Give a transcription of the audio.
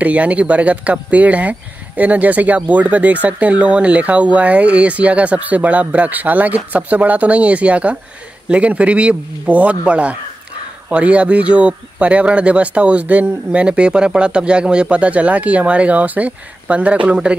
यानी कि बरगद का पेड़ है। इन जैसे कि आप बोर्ड पे देख सकते हैं, इन लोगों ने लिखा हुआ है एशिया का सबसे बड़ा वृक्ष। हालांकि सबसे बड़ा तो नहीं है एशिया का, लेकिन फिर भी ये बहुत बड़ा है। और ये अभी जो पर्यावरण दिवस था उस दिन मैंने पेपर में पढ़ा, तब जाके मुझे पता चला कि हमारे गांव से 15 किलोमीटर।